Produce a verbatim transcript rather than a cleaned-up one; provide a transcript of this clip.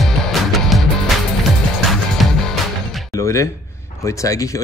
Leute, heute zeige ich euch